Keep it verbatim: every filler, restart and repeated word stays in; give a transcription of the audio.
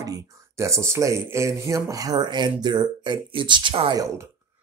That's a slave, and him, her, and their and its child.